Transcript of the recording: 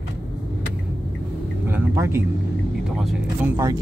Wala nang parking dito kasi. Itong parking.